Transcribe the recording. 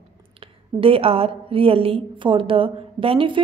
They are really for the benefit.